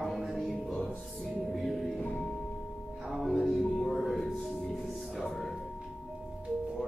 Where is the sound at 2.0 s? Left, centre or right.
Left.